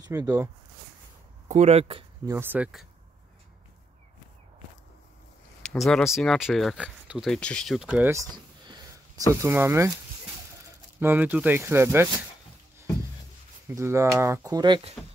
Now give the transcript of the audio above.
Idźmy do kurek, niosek. Zaraz inaczej, jak tutaj czyściutko jest. Co tu mamy? Mamy tutaj chlebek dla kurek.